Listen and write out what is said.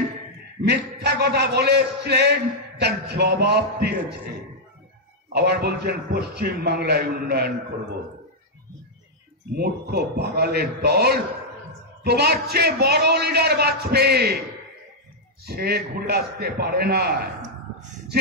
মিথ্যা কথা বলে এসেছিলেন, তার জবাব দিয়েছে। আবার বলছেন পশ্চিম বাংলায় উন্নয়ন করব। মূর্খ বাঙালের দল, তোমার চেয়ে বড় লিডার বাজপেয়ী, সে ঘুরে আসতে পারে না।